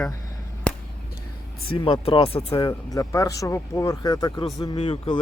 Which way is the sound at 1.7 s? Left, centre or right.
Left.